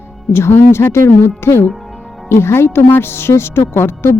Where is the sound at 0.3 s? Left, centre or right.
Left.